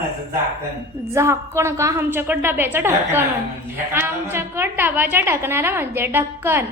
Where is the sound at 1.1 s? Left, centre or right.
Centre.